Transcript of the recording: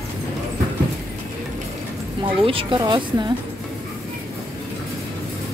Молочка разная.